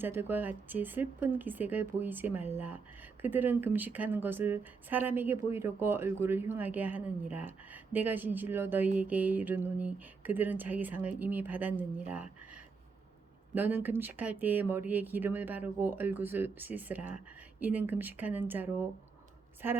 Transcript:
자들과 같이 슬픈 기색을 보이지 말라. 그들은 금식하는 것을 사람에게 보이려고 얼굴을 흉하게 하느니라. 내가 진실로 너희에게 이르노니 그들은 자기 상을 이미 받았느니라. 너는 금식할 때에 머리에 기름을 바르고 얼굴을 씻으라. 이는 금식하는 자로 사람